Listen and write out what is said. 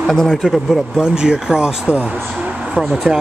And then I took and put a bungee across the from attaching.